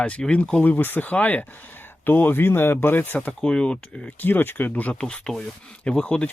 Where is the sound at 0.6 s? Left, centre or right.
Left.